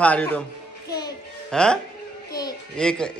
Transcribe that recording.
खा रही हो तुम? हैं? एक।